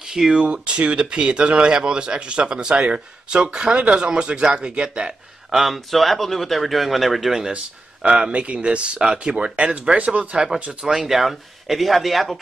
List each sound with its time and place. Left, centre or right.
0.0 s speech: centre
0.4 s speech: right
5.6 s speech: centre
7.5 s speech: right
10.9 s speech: centre